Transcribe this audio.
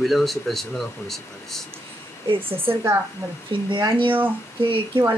Jubilados y pensionados municipales. Se acerca, bueno, fin de año, ¿qué